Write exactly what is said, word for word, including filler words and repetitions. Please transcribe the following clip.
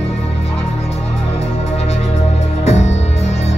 (no speech)